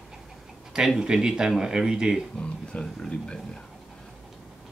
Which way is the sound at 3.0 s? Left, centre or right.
Centre.